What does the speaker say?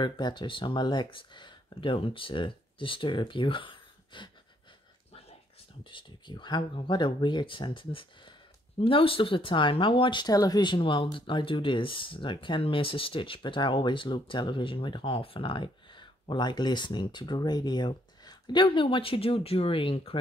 Work better, so my legs don't disturb you. My legs don't disturb you. What a weird sentence. Most of the time I watch television while I do this. I can miss a stitch, but I always look television with half an eye, or like listening to the radio. I don't know what you do during.